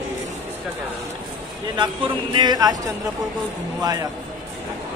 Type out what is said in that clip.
इसका क्या नाम है? ये नागपुर ने आज चंद्रपुर को घुमाया।